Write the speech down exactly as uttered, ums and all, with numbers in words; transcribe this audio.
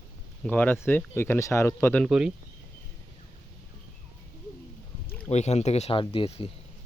ঘর আছে, ওইখানে সার উৎপাদন করি, ওইখান থেকে সার দিয়েছি।